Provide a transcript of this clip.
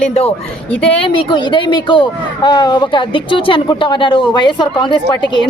ఇదే మీకు ఒక దిక్చూచి అనుకుంటా ఉన్నారు వైఎస్ఆర్ కాంగ్రెస్ పార్టీకి.